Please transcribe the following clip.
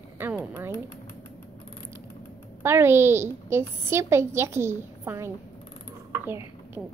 I won't mind. Barbie, this soup is yucky. Fine. Here, give me.